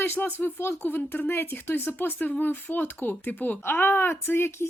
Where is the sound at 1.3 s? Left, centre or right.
Left.